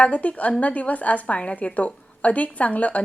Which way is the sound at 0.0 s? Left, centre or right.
Left.